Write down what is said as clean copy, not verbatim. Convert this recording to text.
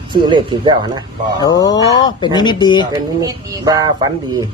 ซื้อเลขถูกแล้วนะ โอ้ เป็นนิมิตดี เป็นนิมิตว่าฝันดี